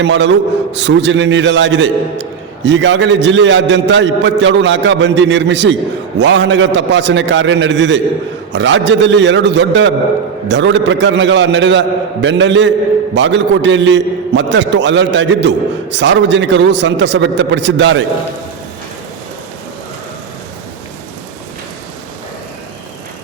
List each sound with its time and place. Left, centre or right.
0.0 s a man's voice: right